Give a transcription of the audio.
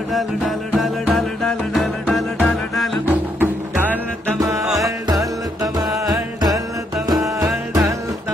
डाल डाल डाल डाल डाल डाल डाल डाल डाल डाल धमाल डाल धमाल डाल धमाल डाल।